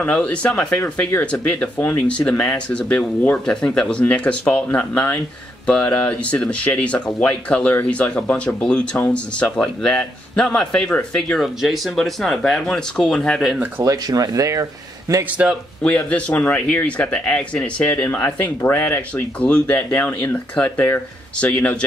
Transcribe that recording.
Don't know. It's not my favorite figure. It's a bit deformed. You can see the mask is a bit warped. I think that was NECA's fault, not mine. But you see the machete's like a white color. He's like a bunch of blue tones and stuff like that. Not my favorite figure of Jason, but it's not a bad one. It's cool and have it in the collection right there. Next up, we have this one right here. He's got the axe in his head, and I think Brad actually glued that down in the cut there. So, you know,